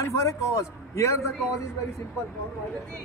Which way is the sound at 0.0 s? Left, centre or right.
Left.